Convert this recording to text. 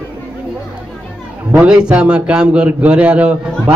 बगैँचामा काम गर्‍या र।